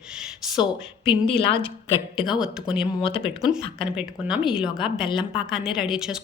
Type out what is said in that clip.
So పిండి ఇలా గట్టిగా ఒత్తుకుని మూత పెట్టుకుని పక్కన పెట్టుకున్నాం. ఈలోగా బెల్లం పాకాన్ని రెడీ.